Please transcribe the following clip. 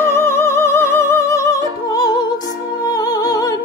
독선.